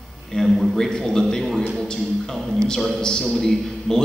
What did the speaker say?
And we're grateful that they were able to come and use our facility.